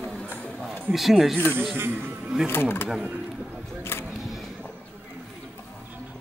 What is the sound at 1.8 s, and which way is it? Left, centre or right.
Speech, right.